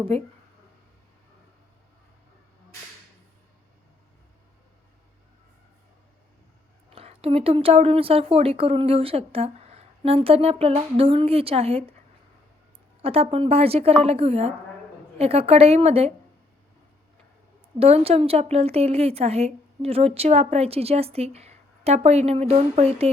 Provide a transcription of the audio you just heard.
उभे. तुम्ही तुमच्या आवडीनुसार फोडी करून घेऊ शकता. नंतरने आपल्याला धुवून घ्यायचे आहेत. आता आपण भाजी करायला घेऊयात. एका कढईमध्ये 2 चमचे आपल्याला तेल घ्यायचं आहे. रोजची वापरायची जी असती त्या पळीने मी 2 पळी तेल.